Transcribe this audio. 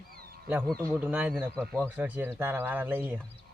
એટલે હોટું બોટું નાખી દે ને, પોક ચડશે એટલે તારા વાળા લઈ લે.